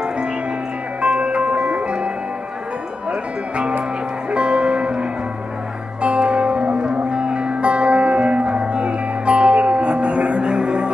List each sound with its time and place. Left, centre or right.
1.0 s music: right
3.1 s music: right
6.0 s music: right